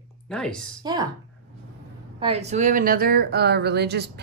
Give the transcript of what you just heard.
Nice. Yeah. All right, so we have another religious